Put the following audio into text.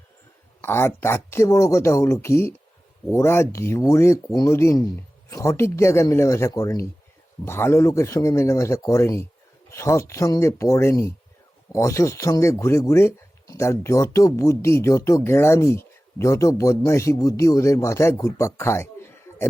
আর তার চেয়ে বড় কথা হলো কি, ওরা জীবনে কোনো দিন সঠিক জায়গায় মেলামেশা করেনি, ভালো লোকের সঙ্গে মেলামেশা করেনি, সৎসঙ্গে পড়েনি, অসৎসঙ্গে ঘুরে ঘুরে তার যত বুদ্ধি, যত গেঁড়ামি, যত বদমাইশি বুদ্ধি ওদের মাথায় ঘুরপাক খায়।